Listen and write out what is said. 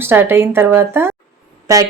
Start అయిన తర్వాత packing.